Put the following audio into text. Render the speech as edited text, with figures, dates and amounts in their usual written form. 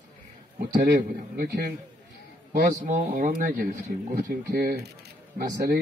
مطلع بودم، لیکن باز ما آرام نگرفتیم، گفتیم که مسئله.